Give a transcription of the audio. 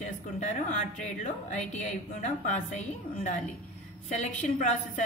చేసుకుంటారో ఆ ట్రేడ్లో ఐటీఐ కూడా పాస్ అయ్యి ఉండాలి. Selection process.